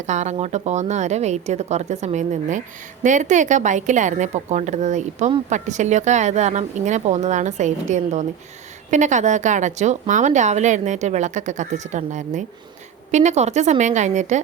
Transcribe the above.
Car അങ്ങോട്ട് പോകുന്നവരെ wait ചെയ്ത് കുറച്ച് സമയം നിന്നേ. നേരത്തെയൊക്കെ ബൈക്കിലായിരുന്നേ പൊക്കോണ്ടിരുന്നത്. ഇപ്പം പട്ടിശല്യമൊക്കെ ആയത് കാരണം ഇങ്ങനെ പോകുന്നതാണ് സേഫ്റ്റി എന്ന് തോന്നി. പിന്നെ കതകൊക്കെ അടച്ചു. മാമൻ രാവിലെ എഴുന്നേറ്റ് വിളക്കൊക്കെ കത്തിച്ചിട്ടുണ്ടായിരുന്നേ. പിന്നെ കുറച്ച് സമയം കഴിഞ്ഞിട്ട്